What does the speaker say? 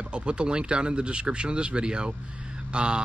I'll put the link down in the description of this video.